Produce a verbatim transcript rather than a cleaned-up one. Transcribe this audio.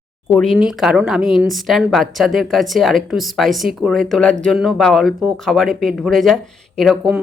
করিনি, কারণ আমি ইনস্ট্যান্ট বাচ্চাদের কাছে আরেকটু স্পাইসি করে তোলার জন্য বা অল্প খাবারে পেট ভরে যায় এরকম।